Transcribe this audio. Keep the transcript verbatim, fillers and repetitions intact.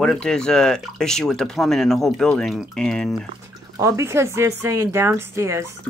What if there's a issue with the plumbing in the whole building and... All because they're saying downstairs.